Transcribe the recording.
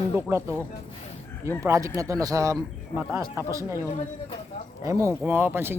Bundok na to, yung project na to nasa mataas. Tapos ngayon, eh mo, kung mapapansin.